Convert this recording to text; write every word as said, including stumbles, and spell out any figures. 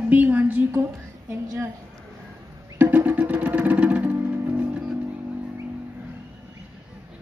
Being Wanjiku. Enjoy.